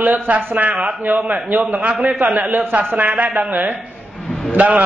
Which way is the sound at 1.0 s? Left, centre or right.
Right.